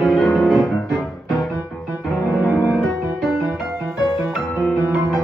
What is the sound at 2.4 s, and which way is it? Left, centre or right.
Music, left.